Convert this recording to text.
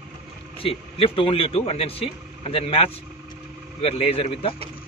See, lift only two and then see, and then match your laser with the.